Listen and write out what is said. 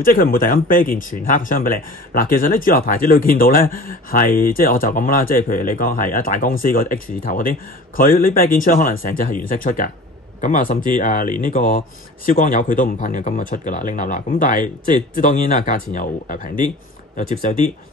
即係佢唔會突然間啤件全黑嘅槍俾你。嗱，其實呢主流牌子你會見到咧係即係我就咁啦，即係譬如你講係啊大公司個 H 字頭嗰啲，佢呢啤件槍可能成隻係原色出嘅。咁啊，甚至連呢個消光油佢都唔噴嘅，咁啊出㗎啦，拎立啦。咁但係即係當然啦，價錢又平啲，又接受啲。